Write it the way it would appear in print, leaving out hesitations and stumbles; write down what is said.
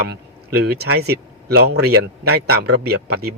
หรือใช้สิทธิ์ร้องเรียนได้ตามระเบียบปฏิ